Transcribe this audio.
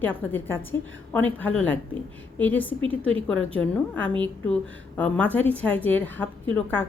আপনাদের কাছে অনেক ভালো লাগবে। এই রেসিপিটি তৈরি করার জন্য আমি একটু মাঝারি সাইজের হাফ কিলো।